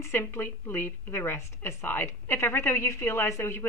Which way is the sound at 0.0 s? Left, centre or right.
Left.